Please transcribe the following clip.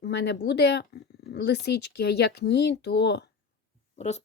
В мене буде лисички, а як ні, то.